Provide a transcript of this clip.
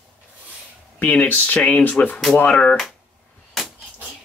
Being exchanged with water.